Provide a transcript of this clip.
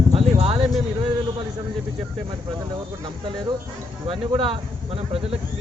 మళ్ళీ వాళ్ళే మేము 25,000 రూపాయలు ఇస్తామని చెప్పి చెప్తే మరి ప్రజలు ఎవరు కూడా నమ్మతలేరు. ఇవన్నీ కూడా మనం ప్రజలకు.